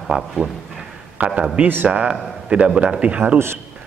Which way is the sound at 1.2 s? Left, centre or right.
Right.